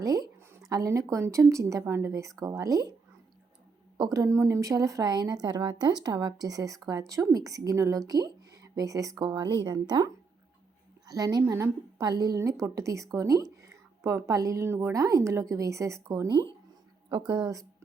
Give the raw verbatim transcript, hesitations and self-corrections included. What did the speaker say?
అలానే కొంచెం చింతపండు వేసుకోవాలి. ఒక రెండు మూడు నిమిషాలు ఫ్రై అయిన తర్వాత స్టవ్ ఆఫ్ చేసేసుకోవచ్చు. మిక్సీ గిన్నెలోకి వేసేసుకోవాలి ఇదంతా. అలానే మనం పల్లీలని పొట్టు తీసుకొని పల్లీలను కూడా ఇందులోకి వేసేసుకొని ఒక.